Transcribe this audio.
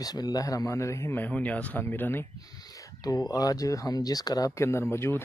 बिस्मिल्लाहिर्रहमानिर्रहीम। मैं हूं नियाज़ खान मीरानी। तो आज हम जिस क्रॉप के अंदर मौजूद।